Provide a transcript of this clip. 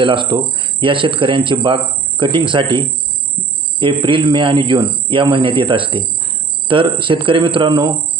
असतो. या शेतकऱ्यांची बाग कटिंगसाठी एप्रिल, मे आणि जून या महिन्यात येत असते. तर शेतकरी मित्रांनो.